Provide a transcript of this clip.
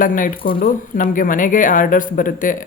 ಇಟ್ಕೊಂಡು ನಮಗೆ ಮನೆಗೆ ಆರ್ಡರ್ಸ್ ಬರುತ್ತೆ.